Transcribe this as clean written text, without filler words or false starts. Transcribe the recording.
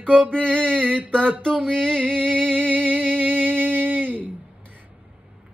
কবিতা তুমি।